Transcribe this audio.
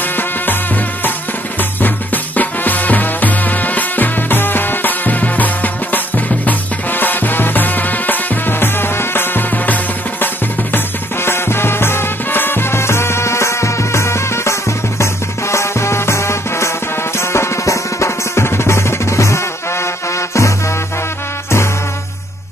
(no speech)